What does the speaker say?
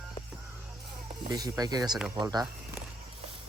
বেশি পাইকে গেছে ফলটা।